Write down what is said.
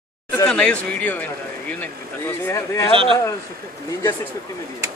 Took a nice video in the evening. That was They have a Ninja 650 में भी है।